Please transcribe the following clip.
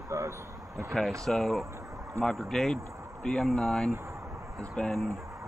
Guys. Okay, so my Brigade BM9 has been